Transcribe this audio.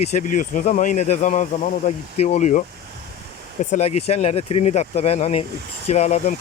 Geçebiliyorsunuz ama yine de zaman zaman o da gitti oluyor. Mesela geçenlerde Trinidad'da ben hani kiraladığım